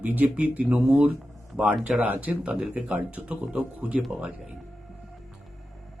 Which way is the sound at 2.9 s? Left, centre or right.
Right.